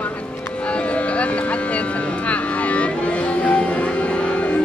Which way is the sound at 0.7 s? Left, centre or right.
Left.